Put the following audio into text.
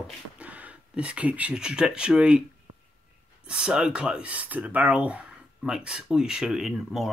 This keeps your trajectory so close to the barrel, makes all your shooting more